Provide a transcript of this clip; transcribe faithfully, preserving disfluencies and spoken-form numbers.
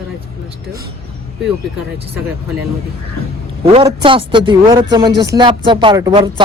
करायचं plaster, POP करायची सगळ्या खोल्यांमध्ये. वरच असतं ती, वरच म्हणजे स्लॅबचा पार्ट वरचा.